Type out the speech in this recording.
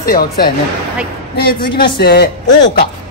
大きさやね。はい。続きまして、桜花。